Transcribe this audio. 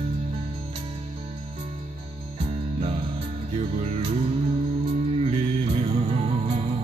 낙엽을 울리며.